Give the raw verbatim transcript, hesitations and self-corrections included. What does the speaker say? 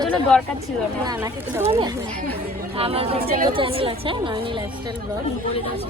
জন্য দরকার ছিল না। না না, কিছু হবে না। আমার একটা চ্যানেল আছে, নয়নি লাইফস্টাইল ব্লগ।